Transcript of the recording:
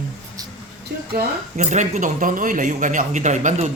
Sure ka? Nga drive ko downtown oy, layo gani akong gidrivean do.